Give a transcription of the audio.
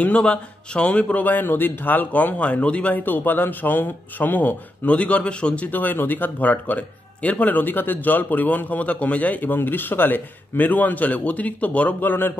নিম্ন বা সমভূমি প্রবাহে নদীর ঢাল কম হয়, নদীবাহিত উপাদান সমূহ নদীগর্ভে সঞ্চিত হয়ে নদীখাত ভরাট করে। এর ফলে নদীখাতের জল পরিবহন ক্ষমতা কমে যায় এবং গ্রীষ্মকালে মেরু অঞ্চলে অতিরিক্ত বরফ গলনের।